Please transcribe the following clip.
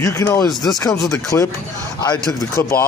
You can always, this comes with a clip. I took the clip off.